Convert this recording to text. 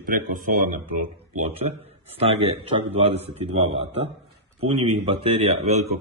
Preko solarne ploče snage čak 22 vata, punjivih baterija velikog.